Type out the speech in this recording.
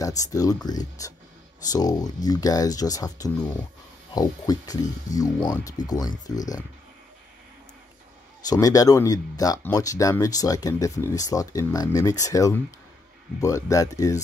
That's still great. So you guys just have to know how quickly you want to be going through them. So maybe I don't need that much damage, so I can definitely slot in my Mimix Helm, but that is